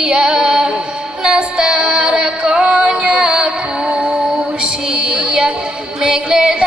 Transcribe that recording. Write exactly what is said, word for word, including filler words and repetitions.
На стара коня кушия, не гледа.